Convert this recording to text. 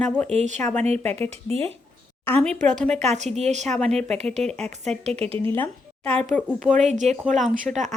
এই সাবানের প্যাকেট দিয়ে। আমি প্রথমে কাঁচি দিয়ে সাবানের প্যাকেটের এক সাইডটা কেটে নিলাম। তারপর উপরে যে খোলা অংশটা।